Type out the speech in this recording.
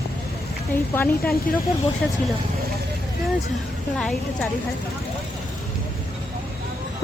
এই পানি ট্যাঙ্কির ওপর বসেছিল, ঠিক আছে? লাইট চারিধারে।